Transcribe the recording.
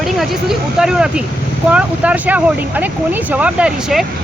Hoarding હજી સુધી ઉતર્યું નથી. કોણ ઉતારશે આ હોર્ડિંગ અને કોની જવાબદારી છે?